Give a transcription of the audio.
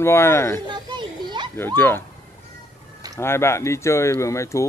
Voi này, hiểu chưa? Hai bạn đi chơi vườn mẹ thú.